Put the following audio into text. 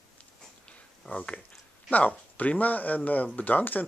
Oké. Nou, prima en bedankt. En